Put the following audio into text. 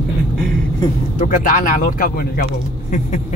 ตุ๊กตาหน้ารถครับมื้อนี้ครับผม